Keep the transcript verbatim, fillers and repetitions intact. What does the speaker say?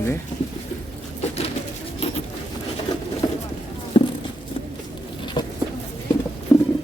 ఉంది.